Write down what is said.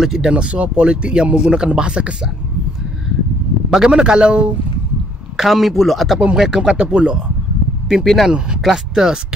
Politik dinosaur, politik yang menggunakan bahasa kesan. Bagaimana kalau kami pula ataupun mereka kata pula pimpinan kluster?